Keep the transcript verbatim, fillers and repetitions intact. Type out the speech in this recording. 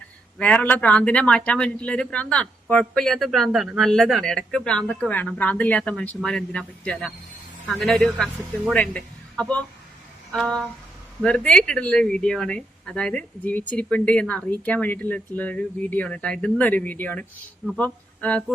വേറുള്ള ഭ്രാന്തിനെ മാറ്റാൻ വേണ്ടിയിട്ടുള്ള ഒരു ഭ്രാന്താണ്. കുഴപ്പമില്ലാത്ത ഭ്രാന്താണ്, നല്ലതാണ്. ഇടയ്ക്ക് ഭ്രാന്തൊക്കെ വേണം. ഭ്രാന്തില്ലാത്ത മനുഷ്യന്മാരെന്തിനാ പറ്റുകയല്ല. അങ്ങനെ ഒരു കൺസെപ്റ്റും കൂടെ ഉണ്ട്. അപ്പോൾ വെറുതെ ഇട്ടിട്ടുള്ള വീഡിയോ ആണ്. അതായത് ജീവിച്ചിരിപ്പുണ്ട് എന്ന് അറിയിക്കാൻ വേണ്ടിയിട്ടുള്ള ഒരു വീഡിയോ ആണ് കേട്ടോ, ഇടുന്ന ഒരു വീഡിയോ ആണ്. അപ്പം.